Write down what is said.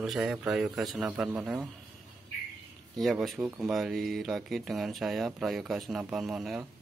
Saya Prayoga Senapan Monel. Iya bosku, kembali lagi dengan saya Prayoga Senapan Monel.